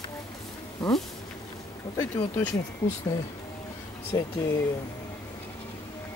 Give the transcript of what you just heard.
Вот эти вот очень вкусные всякие.